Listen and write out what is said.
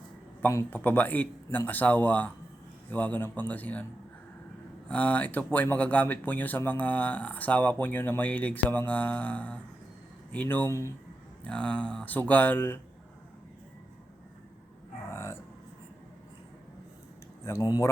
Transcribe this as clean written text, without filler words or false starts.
Pangpapabait ng asawa, Hiwaga ng Pangasinan. Ito po ay magagamit po nyo sa mga asawa po nyo na mahilig sa mga inom, sugal, nagmumura.